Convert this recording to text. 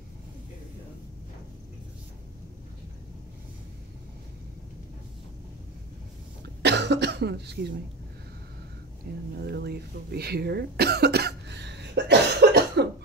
Here we go. Excuse me. And another leaf over here.